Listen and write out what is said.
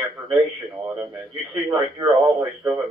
Information on them, and you seem like you're always doing.